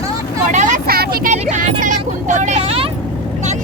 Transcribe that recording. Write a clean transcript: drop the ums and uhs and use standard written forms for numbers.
ಕೊಡವ ಸಾಕಿ ಕೈಲಿ ಮಾಡ್ತಾಳೆ ಕುಂತವಳೆ.